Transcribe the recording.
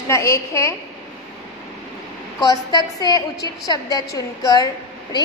प्रश्न 1 है, कोष्ठक से उचित शब्द चुनकर।